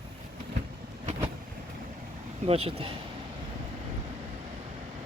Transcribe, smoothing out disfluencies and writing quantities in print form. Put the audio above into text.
Бачите.